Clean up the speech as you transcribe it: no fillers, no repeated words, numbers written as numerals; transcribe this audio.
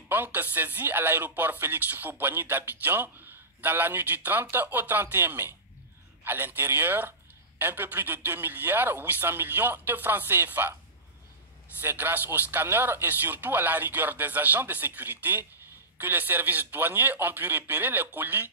Banque saisie à l'aéroport Félix Houphouët-Boigny d'Abidjan dans la nuit du 30 au 31 mai. À l'intérieur, un peu plus de 2 milliards 800 millions de francs CFA. C'est grâce aux scanners et surtout à la rigueur des agents de sécurité que les services douaniers ont pu repérer les colis.